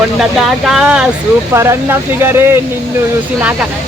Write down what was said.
దాకా సూపర్ అన్న ఫిగరే నిన్ను చూసినాక.